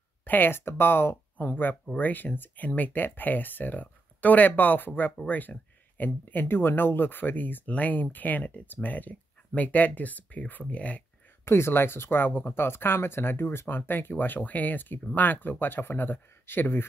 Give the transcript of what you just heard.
Pass the ball on reparations and make that pass set up. Throw that ball for reparations and do a no look for these lame candidates, Magic. Make that disappear from your act. Please like, subscribe, welcome thoughts, comments, and I do respond. Thank you. Wash your hands. Keep your mind clear. Watch out for another shit of.